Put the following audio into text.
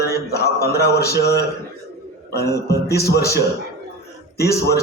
10-15 वर्ष, 30 वर्ष, 30 वर्ष.